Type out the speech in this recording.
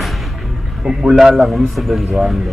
Ukubulala ngumsebenzi wami lo.